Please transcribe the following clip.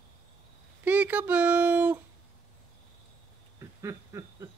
Peekaboo.